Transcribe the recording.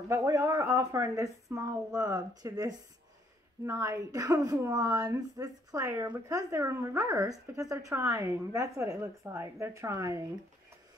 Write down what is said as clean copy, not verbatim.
But we are offering this small love to this Knight of Wands, this player, because they're in reverse, because they're trying. That's what it looks like. They're trying.